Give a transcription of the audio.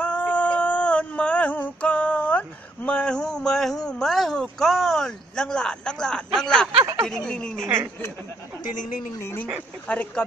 कौन मैं हूँ, कौन मैं हूँ, मैं हूँ, मैं हूँ कौन? लंगला लंगला लंगला, टिनिंग निंग निंग निंग टिनिंग निंग निंग निंग। अरे।